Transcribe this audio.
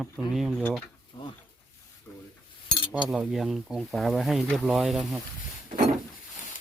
ตรงนี้มันเดี๋ยว เพราะเราเอียงองศาไว้ให้เรียบร้อยแล้วครับ